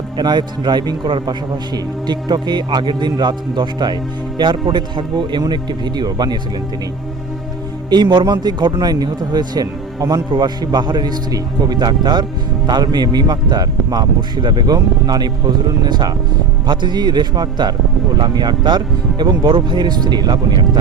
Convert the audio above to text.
Enayet driving করার পাশাপাশি টিকটকে আগের দিন রাত 10টায় এয়ারপোর্টে থাকবো এমন একটি ভিডিও বানিয়েছিলেন তিনি। এই মর্মান্তিক ঘটনায় নিহত হয়েছেন ওমান প্রবাসী বাহারের স্ত্রী কবিতা আক্তার, তার মেয়ে মিম আক্তার, মা মুর্শিদা বেগম, নানি ফজলুন্নেসা, ভাতিজি রেশমা আক্তার ও লামিয়া আক্তার এবং বড় ভাইয়ের স্ত্রী লাবণী আক্তার।